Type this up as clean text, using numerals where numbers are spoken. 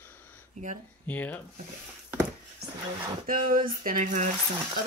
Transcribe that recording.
You got it? Yeah. Okay. So those are those. Then I have some other